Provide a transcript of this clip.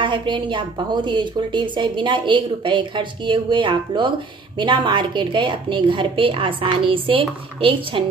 है फ्रेंड, यह बहुत ही यूजफुल टिप्स है। बिना एक रुपए खर्च किए हुए आप लोग बिना मार्केट गए अपने घर पे आसानी से एक छन्नी।